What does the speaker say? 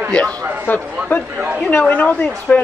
Yes. But you know, in all the experience.